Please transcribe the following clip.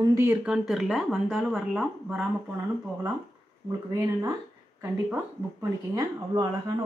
முந்தி இருக்கான்னு தெரில, வந்தாலும் வரலாம், வராமல் போனாலும் போகலாம். உங்களுக்கு வேணும்னா கண்டிப்பாக புக் பண்ணிக்கோங்க. அவ்வளோ அழகான.